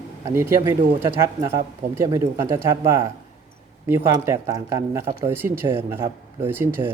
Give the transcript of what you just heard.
อันนี้เทียบให้ดูชัดๆนะครับ ผมเทียบให้ดูกันชัดๆว่า มีความแตกต่างกันนะครับ โดยสิ้นเชิงนะครับ โดยสิ้นเชิง